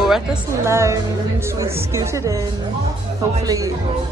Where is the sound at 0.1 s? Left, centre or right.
Centre.